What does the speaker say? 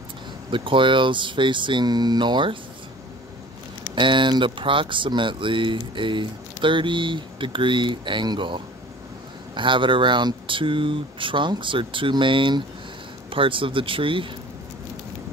The coils facing north and approximately a 30-degree angle. I have it around two trunks or two main parts of the tree.